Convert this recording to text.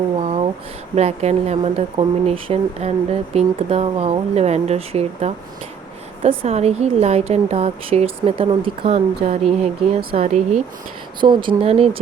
Wow, black and lemon the combination and pink the, wow, lavender shade دا۔ تاں سارے ہی light and dark shades میں تہانوں دکھاؤن جا رہی ہیگی آ سارے ہی۔ سو جنہاں نے۔